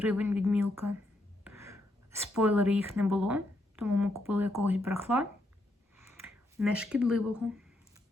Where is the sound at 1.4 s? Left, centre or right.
Centre.